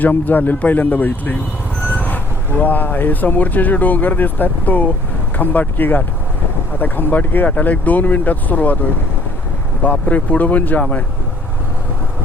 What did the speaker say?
Jump झालेलं पहिल्यांदा बघितले. वा, हे समोरचे जे डोंगर दिसतात तो खंबाटकी घाट. आता खंबाटकी घाटाला एक 2 मिनिटात सुरुवात होईल. बापरे, पुढं पण जाम आहे.